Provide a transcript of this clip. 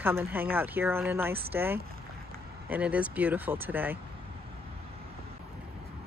Come and hang out here on a nice day. And it is beautiful today.